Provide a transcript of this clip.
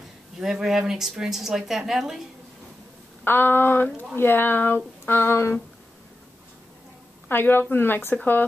You ever have any experiences like that, Natalie? Yeah. I grew up in Mexico,